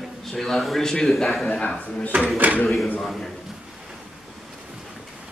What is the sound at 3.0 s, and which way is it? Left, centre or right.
Speech, centre.